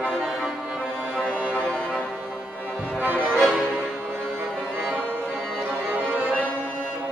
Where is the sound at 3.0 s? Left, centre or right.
Right.